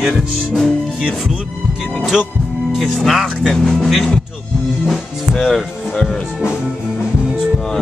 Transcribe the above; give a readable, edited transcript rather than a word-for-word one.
Yiddish. Git Flut, guten Tag, git Nachten, guten Tag. It's fair.